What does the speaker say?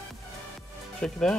Check it out.